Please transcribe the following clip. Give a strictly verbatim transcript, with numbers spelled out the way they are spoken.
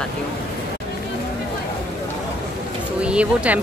आती हूँ। तो ये वो टेम्पल।